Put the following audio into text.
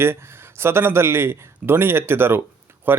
ಸದನದಲ್ಲಿ ಧ್ವನಿ ಎತ್ತಿದರು.